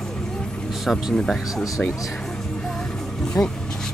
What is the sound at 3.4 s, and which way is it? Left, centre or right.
Speech, left.